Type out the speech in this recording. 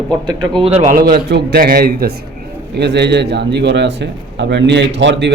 প্রত্যেকটা কবুতর ভালো করে চোখ দেখাই দিতেছি, ঠিক আছে। এই যে জাঞ্জি করা আছে, আপনার নিয়ে এই থর দিবেন।